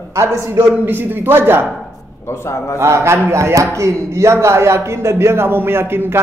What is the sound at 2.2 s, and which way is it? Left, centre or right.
Speech, left.